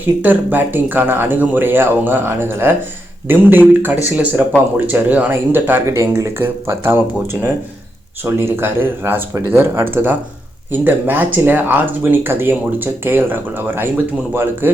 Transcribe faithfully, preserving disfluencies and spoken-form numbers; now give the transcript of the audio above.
Hitter பேட்டிங்க்கான அணுகுமுறையை அவங்க அணுகலை. டிம் டேவிட் கடைசியில் சிறப்பாக முடித்தார். ஆனால் இந்த டார்கெட் எங்களுக்கு பத்தாமல் போச்சுன்னு சொல்லியிருக்காரு ராஜ் படிதார். அடுத்ததாக இந்த மேட்ச்சில் ஆர்சிபி கதையை முடித்த கேஎல் ராகுல், அவர் ஐம்பத்தி மூணு பாலுக்கு.